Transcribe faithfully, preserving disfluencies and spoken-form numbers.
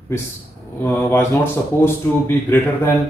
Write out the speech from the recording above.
which uh, was not supposed to be greater than.